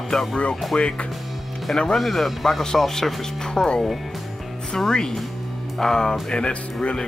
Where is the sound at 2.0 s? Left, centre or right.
Centre.